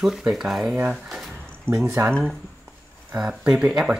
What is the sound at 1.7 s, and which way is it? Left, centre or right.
Speech, right.